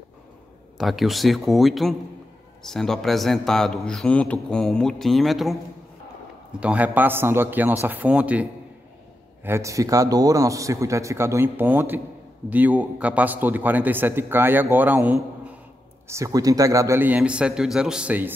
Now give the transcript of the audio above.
Tá aqui o circuito sendo apresentado junto com o multímetro. Então, repassando aqui a nossa fonte retificadora, nosso circuito retificador em ponte, de o capacitor de 47K e agora um circuito integrado LM7806.